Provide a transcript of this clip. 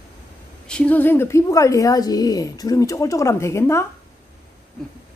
신 선생님도 피부 관리해야지. 주름이 쪼글쪼글하면 되겠나?